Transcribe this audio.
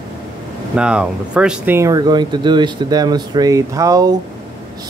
Now, the first thing we're going to do is to demonstrate how